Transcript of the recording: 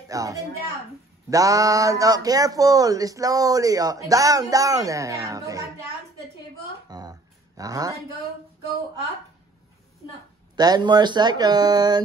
Oh. And then down. Down. Oh, careful. Slowly. Oh, down, down. Ah, okay. Down. Go back down to the table. Ah. And then go up. No. 10 more seconds.